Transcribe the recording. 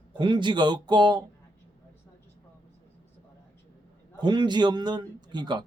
공지가 없고 공지 없는, 그러니까.